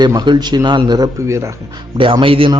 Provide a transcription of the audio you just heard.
மகிழ்ச்சியினால் நிரப்புவீராக, உம்முடைய அமைதியினால்.